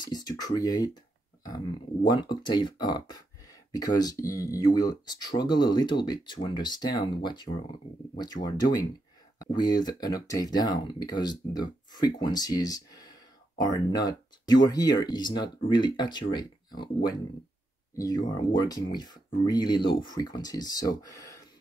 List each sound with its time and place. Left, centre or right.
0.0 s speech: centre
2.0 s speech: centre
18.3 s speech: centre